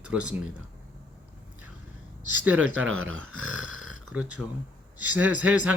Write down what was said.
들었습니다. 시대를 따라가라. 그렇죠. 세상.